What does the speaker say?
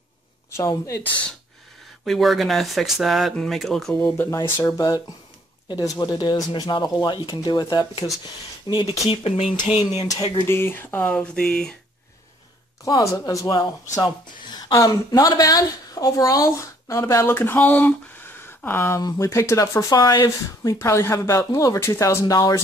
So we were going to fix that and make it look a little bit nicer, but it is what it is, and there's not a whole lot you can do with that because you need to keep and maintain the integrity of the closet as well. So, not a bad overall, not a bad looking home. We picked it up for $5. We probably have about a little over $2,000.